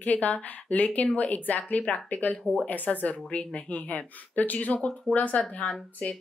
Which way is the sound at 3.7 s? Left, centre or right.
Left.